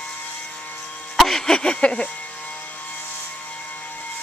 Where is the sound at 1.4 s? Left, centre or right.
Left.